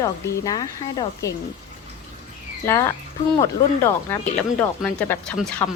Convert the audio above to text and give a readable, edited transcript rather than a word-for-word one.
ดอกดีนะ ให้ดอกเก่ง และเพิ่งหมดรุ่นดอกนะแล้วมันดอกมันจะแบบช้ำๆ